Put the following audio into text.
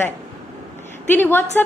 তিনি হোয়াটসঅ্যাপ।